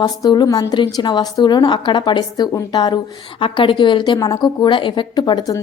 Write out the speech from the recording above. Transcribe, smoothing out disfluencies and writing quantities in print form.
వస్తువులు, మంత్రించిన వస్తువులను అక్కడ పడేస్తూ ఉంటారు. అక్కడికి వెళ్తే మనకు కూడా ఎఫెక్ట్ పడుతుంది.